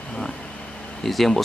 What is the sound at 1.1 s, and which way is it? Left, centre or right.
Speech, centre.